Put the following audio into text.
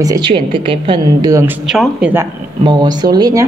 Mình sẽ chuyển từ cái phần đường stroke về dạng màu solid nhé.